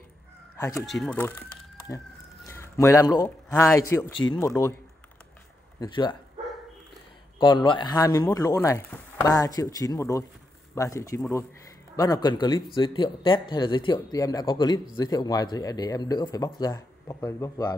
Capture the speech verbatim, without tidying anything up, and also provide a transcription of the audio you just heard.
hai triệu chín một đôi nhé. mười lăm lỗ hai triệu chín một đôi. Được chưa ạ? Còn loại hai mươi mốt lỗ này ba triệu chín một đôi, ba triệu chín một đôi. Bác nào cần clip giới thiệu test hay là giới thiệu thì em đã có clip giới thiệu ngoài rồi, để em đỡ phải bóc ra, bóc ra bóc vào.